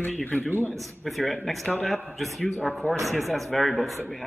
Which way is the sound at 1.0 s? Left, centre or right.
Centre.